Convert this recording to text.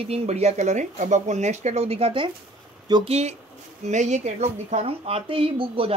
तीन बढ़िया कलर है। अब आपको नेक्स्ट कैटलॉग दिखाते हैं, जो कि मैं ये कैटलॉग दिखा रहा हूँ, आते ही बुक हो जाता।